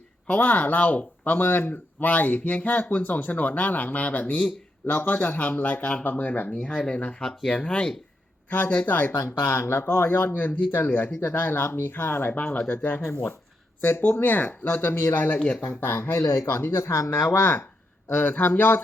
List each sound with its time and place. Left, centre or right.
0.3 s speech: left
6.7 s speech: left
7.2 s speech: centre
7.5 s speech: left
8.4 s speech: left
13.1 s speech: left
14.0 s speech: left
15.1 s speech: left
16.7 s speech: left
17.4 s speech: left